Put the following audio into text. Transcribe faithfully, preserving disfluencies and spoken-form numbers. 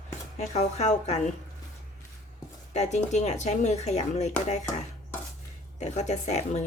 ให้เขาเข้ากัน แต่จริงๆอ่ะใช้มือขยำเลยก็ได้ค่ะ แต่ก็จะแสบมือ